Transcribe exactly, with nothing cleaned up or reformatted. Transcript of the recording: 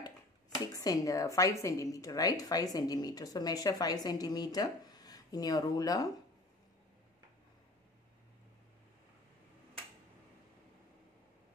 six and uh, five centimeter, right? five centimeter. So measure five centimeter in your ruler.